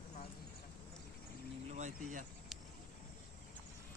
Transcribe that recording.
निघलो by त्याच्यात.